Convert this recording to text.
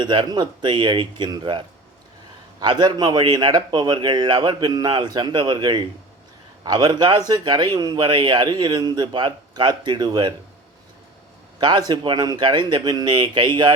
தர்மத்தை அழிக்கின்றார். அதர்ம வழி நடப்பவர்கள் அவர் பின்னால் சென்றவர்கள் அவர் காசு கரையும் வரை அருகிருந்து காத்திடுவர். காசு பணம் கரைந்த பின்னே கைகாட்டி.